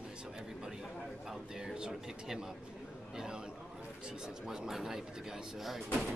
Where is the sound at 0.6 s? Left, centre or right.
Centre.